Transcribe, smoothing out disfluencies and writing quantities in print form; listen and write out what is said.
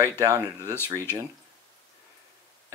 Right down into this region.